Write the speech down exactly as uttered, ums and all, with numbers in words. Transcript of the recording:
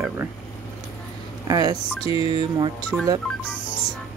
Whatever. All right, let's do more tulips.